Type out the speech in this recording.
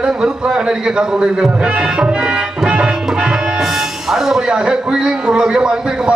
விருத்தராக நடிக்க காத்துக் கொண்டிருக்கிறார்கள். அடுத்தபடியாக குயிலின் குரலவியம் அன்பிற்கும்.